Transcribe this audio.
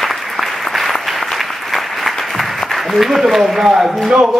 I mean, look at those guys. You know.